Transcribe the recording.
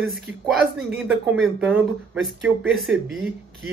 Que quase ninguém tá comentando, mas que eu percebi que